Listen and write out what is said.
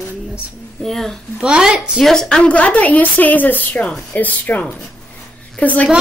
This one. Yeah. But I'm glad that USA is strong. Cause like.